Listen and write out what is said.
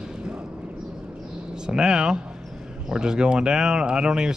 So now we're just going down. I don't even